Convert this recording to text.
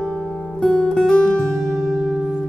(no speech)